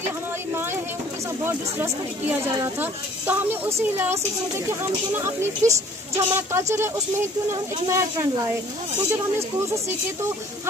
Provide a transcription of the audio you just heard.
हमारी माएँ हैं, उनके साथ बहुत डिसरेस्पेक्ट किया जा रहा था, तो हमने उसी लिहाज से सोचा कि हम क्यों ना अपनी फिश जो हमारा कल्चर है उसमें ही क्यों ना हम एक नया ट्रेंड लाए। तो जब हमने इस कोर्स सीखे तो।